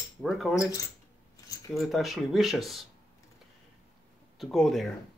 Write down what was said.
Work on it till it actually wishes to go there.